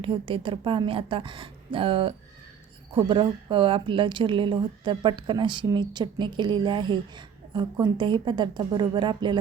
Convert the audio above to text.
ठेवते. तर पहा, मी आता खोबरं आपलं चिरलेलं होतं, पटकन अशी मी चटणी केलेली आहे. कोणत्याही पदार्थाबरोबर आपल्याला.